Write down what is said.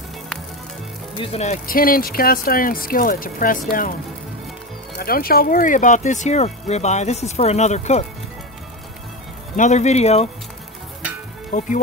Using a 10-inch cast iron skillet to press down. Now don't y'all worry about this here ribeye. This is for another cook. Another video. Hope you